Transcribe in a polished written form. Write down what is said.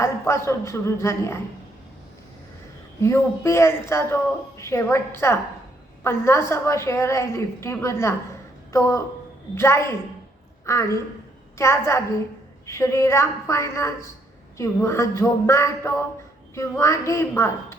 कालपासून सुरू झाली आहे. UPLचा जो शेवटचा 50वा शेअर आहे निफ्टीमधला, तो जाईल आणि त्या जागी श्रीराम फायनान्स किंवा झोमॅटो किंवा डीमार्ट.